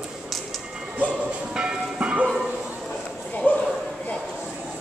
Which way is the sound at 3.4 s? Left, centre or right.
Left.